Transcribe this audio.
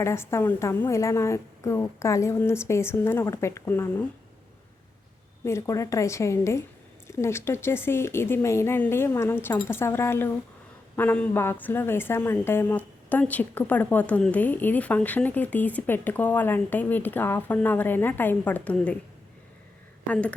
పడేస్తూ ఉంటాము. ఇలా నాకు ఖాళీ ఉన్న స్పేస్ ఉందని ఒకటి పెట్టుకున్నాను. మీరు కూడా ట్రై చేయండి. నెక్స్ట్ వచ్చేసి ఇది మెయిన్ అండి. మనం చంపసవరాలు మనం బాక్స్లో వేసామంటే మొత్తం చిక్కు పడిపోతుంది. ఇది ఫంక్షన్కి తీసి పెట్టుకోవాలంటే వీటికి half an hour అయినా టైం పడుతుంది. అందుకని.